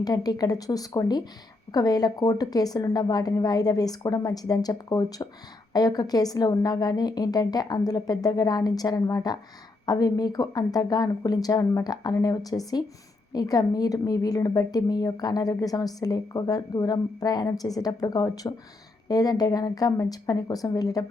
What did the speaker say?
ఏంటంటే ఇక్కడ చూసుకోండి, ఒకవేళ కోర్టు కేసులున్న వాటిని వాయిదా వేసుకోవడం మంచిదని చెప్పుకోవచ్చు. ఆ యొక్క కేసులో ఉన్నా కానీ ఏంటంటే అందులో పెద్దగా రాణించారనమాట. అవి మీకు అంతగా అనుకూలించారనమాట. అలానే వచ్చేసి ఇక మీరు మీ వీలుని బట్టి మీ యొక్క అనారోగ్య సమస్యలు ఎక్కువగా దూరం ప్రయాణం చేసేటప్పుడు కావచ్చు, లేదంటే కనుక మంచి పని కోసం వెళ్ళేటప్పుడు.